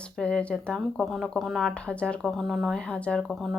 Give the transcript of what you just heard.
পেয়ে যেতাম। কখনো কখনো 8,000, কখনো 9,000, কখনো।